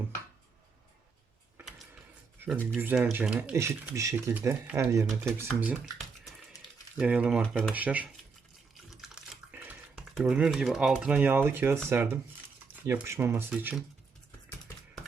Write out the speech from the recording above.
Şöyle güzelce eşit bir şekilde her yerine tepsimizin yayalım arkadaşlar. Gördüğünüz gibi altına yağlı kağıt serdim yapışmaması için.